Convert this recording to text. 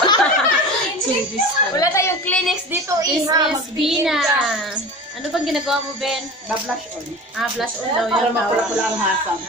Kleenex. Wala tayong Kleenex dito, iha. This is Bina. Ano bang ginagawa mo, Ben? Ba-blush on. Ah, blush on daw Para yun. mapula-pula ang hasang.